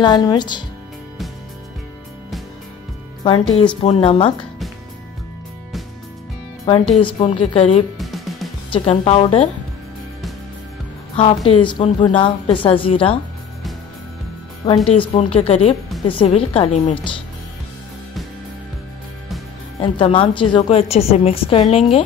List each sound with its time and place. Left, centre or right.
0.0 s speech: centre
3.3 s a woman's voice: centre
6.9 s a woman's voice: centre
8.0 s music: centre
8.7 s a woman's voice: left
11.1 s a woman's voice: centre
14.9 s a woman's voice: centre
19.8 s a woman's voice: centre